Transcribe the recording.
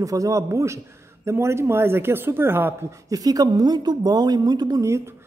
Fazer uma bucha, demora demais. Aqui é super rápido e fica muito bom e muito bonito.